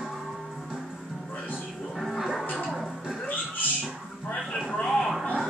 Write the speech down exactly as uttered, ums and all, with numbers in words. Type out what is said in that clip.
Price is wrong. Bitch. Price is wrong.